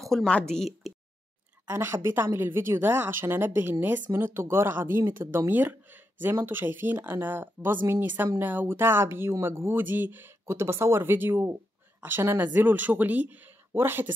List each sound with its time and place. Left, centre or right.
0.0 s a woman's voice: centre
1.7 s speech: right